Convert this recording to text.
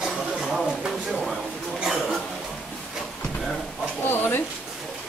あ、あれ。